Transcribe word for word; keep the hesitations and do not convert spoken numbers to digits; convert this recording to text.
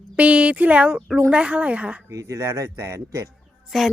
ปีที่แล้วลุงได้เท่าไหร่คะ ปีที่แล้วได้แสนเจ็ด แสน